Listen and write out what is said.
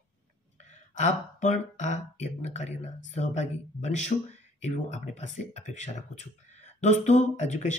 આપ પણ આ યજ્ઞ કાર્યના સહભાગી બનશો એવી હું આપની પાસે અપેક્ષા રાખું છું. દોસ્તો, એજ્યુકેશન.